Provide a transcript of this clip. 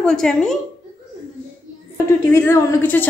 বলছি আমি একটু টিভিতে অন্য কিছু।